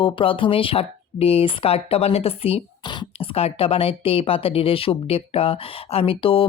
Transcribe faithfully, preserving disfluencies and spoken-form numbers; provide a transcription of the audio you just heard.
প্রথমে শার্ট স্কার্টটা বানাইতেছি। স্কার্টটা বানাইতে এই পাতাটিরে সুপ একটা আমি তো।